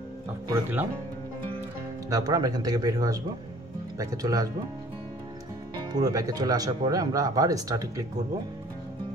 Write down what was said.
Of করে দিলাম। তারপর আমরা এখান থেকে বের হয়ে আসবো, ব্যাকে চলে আসবো। পুরো ব্যাকে চলে আসার পরে আমরা আবার স্টার্টে ক্লিক করব।